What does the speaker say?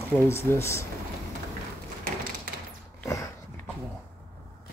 Close this. Pretty cool.